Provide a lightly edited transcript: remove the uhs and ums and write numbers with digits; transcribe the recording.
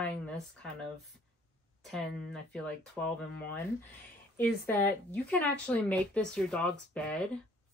This kind of 10, I feel like 12 in 1, is that you can actually make this your dog's bed.